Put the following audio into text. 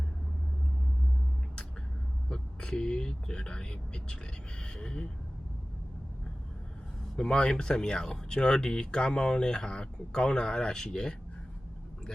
Okay ကျွန်တော်ဒါလေးပိတ်ကြည့်လိုက်မယ်မမောင်းရင်ပိုက်ဆံမရဘူး။ကျွန်တော်တို့ဒီကားမောင်းတဲ့ဟာကောင်းတာအဲ့ဒါရှိတယ်။